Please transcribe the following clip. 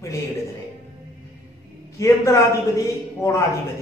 வெளியிடுகிறேன். கேந்திராதிபதி கோணாதிபதி.